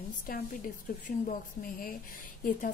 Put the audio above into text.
Stamp भी description box में है। ये था।